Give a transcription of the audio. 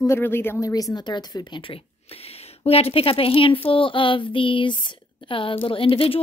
literally the only reason that they're at the food pantry. We got to pick up a handful of these little individual.